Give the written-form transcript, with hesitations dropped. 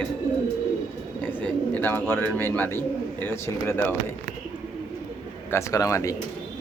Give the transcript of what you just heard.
এটা আমার ঘরের মেইন মাদি, এটাও ছিল করে দেওয়া হবে, কাজ করা মাদি।